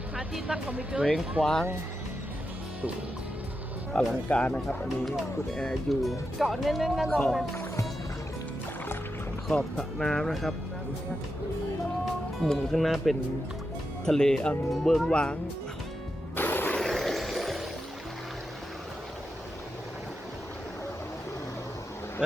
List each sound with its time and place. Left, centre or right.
0.4 s speech: right
1.4 s speech: centre
3.9 s speech: centre
5.0 s speech: centre
7.1 s speech: centre
9.5 s speech: centre
12.4 s speech: centre
15.1 s speech: centre
16.3 s music: left
16.7 s a sound: centre